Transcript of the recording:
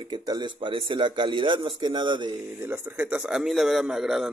Qué tal les parece la calidad más que nada de las tarjetas. A mí la verdad me agradan.